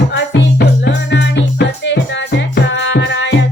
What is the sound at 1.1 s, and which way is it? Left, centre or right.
Music, left.